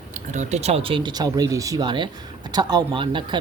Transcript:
အဲ့တော့16 chain 16 brake တွေရှိပါတယ်အထက်အောက်မှာနက်ခတ်။